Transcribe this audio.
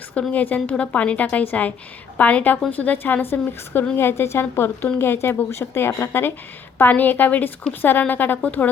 करून घ्यायचं आणि थोडं पाणी टाकायचं आहे. पाणी टाकूनसुद्धा छान असं मिक्स करून घ्यायचं आहे, छान परतून घ्यायचं आहे. बघू शकता या प्रकारे पाणी एका वेळेस खूप सारा नका टाकू, थोडं.